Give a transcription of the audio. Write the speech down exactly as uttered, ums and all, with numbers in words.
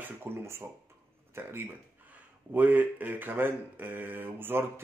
كل مصاب تقريبا. وكمان آه، وزارة.